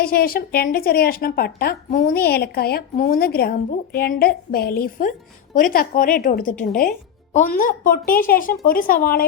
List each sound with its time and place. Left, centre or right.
0.0 s speech: left